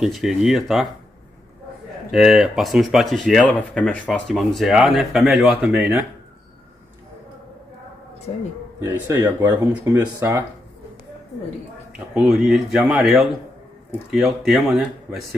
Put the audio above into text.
Que a gente queria, tá? Passamos para a tigela, vai ficar mais fácil de manusear, né? Ficar melhor também, né? Isso aí. E é isso aí. Agora vamos começar a colorir ele de amarelo, porque é o tema, né? Vai ser.